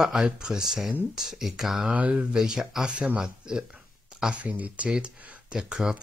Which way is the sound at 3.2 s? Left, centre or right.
Centre.